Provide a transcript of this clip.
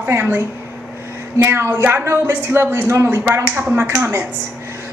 Family. Now, y'all know Miss Tealovely is normally right on top of my comments.